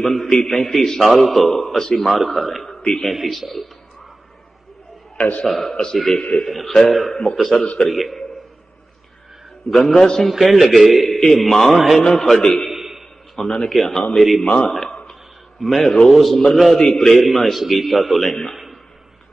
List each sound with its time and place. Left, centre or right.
0.0 s a man's voice: centre
0.3 s a man's voice: centre
5.1 s a sound: left
5.5 s a man's voice: centre
9.7 s a man's voice: centre
10.5 s a man's voice: centre
11.1 s a man's voice: centre
12.7 s a sound: centre
13.5 s a man's voice: centre
14.7 s a man's voice: centre
16.7 s a man's voice: centre